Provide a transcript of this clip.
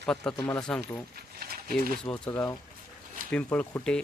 पत्ता तुम्हाला सांगतो. योगेश भाऊचं गाव पिंपळखुटे.